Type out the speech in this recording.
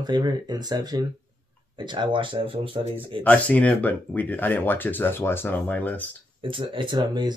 Favorite, Inception, which I watched that in film studies. I've seen it, but I didn't watch it, so that's why it's not on my list. It's an amazing.